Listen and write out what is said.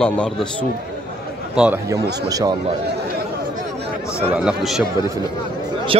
النهارده السوق طارح جاموس ما شاء الله يعني. الصلاة ناخذ الشبه دي في.